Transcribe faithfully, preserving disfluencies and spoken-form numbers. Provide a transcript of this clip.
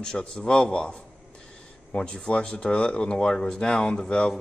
Shuts the valve off. Once you flush the toilet, when the water goes down, the valve